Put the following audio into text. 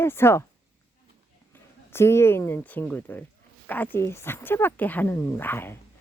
주위에 있는 친구들까지 상처받게 하는 말.